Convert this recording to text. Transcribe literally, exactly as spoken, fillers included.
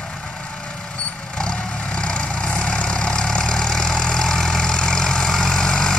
(no speech)